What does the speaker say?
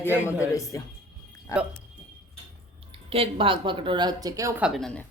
মধ্যে রয়েছে কেক ভাগ ভাগটোরা হচ্ছে, কেউ খাবে না।